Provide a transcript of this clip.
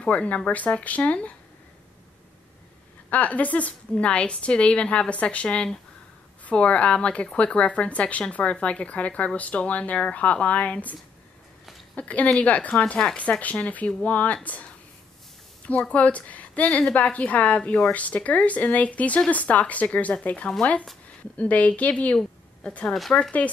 Important number section. This is nice too. They even have a section for like a quick reference section for if like a credit card was stolen, their hotlines. And then you got contact section if you want more quotes. Then in the back you have your stickers, and these are the stock stickers that they come with. They give you a ton of birthday